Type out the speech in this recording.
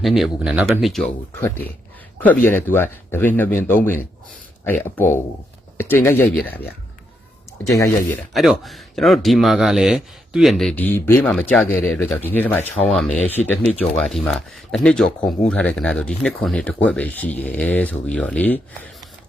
နှစ်နှစ်အပူကနောက်တစ်နှစ်ကျော်ကိုထွက်တယ်ထွက်ပြီးရတယ်။ သူကတပင်နှစ်ပင်သုံးပင်အဲ့အပေါ်ကိုအကျိန်ကရိုက်ပြတာဗျအကျိန်ကရိုက်ပြတာ။အဲ့တော့ကျွန်တော်တို့ဒီမှာကလည်းသူ့ရဲ့ဒီဘေးမှာမကြခဲ့တဲ့အတွက်ကြောင့်ဒီနှစ်တည်းမှာချောင်းရမယ်ရှေ့တစ်နှစ်ကျော်ကဒီမှာတစ်နှစ်ကျော်ခုံကူးထားတဲ့ကနာဆိုဒီနှစ်ခွန်နှစ်တကွက်ပဲရှိတယ်ဆိုပြီးတော့လေ။